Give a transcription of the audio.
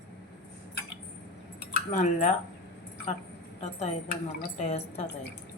നല്ല കട്ട തൈര്, നല്ല ടേസ്റ്റാണ് തൈര്.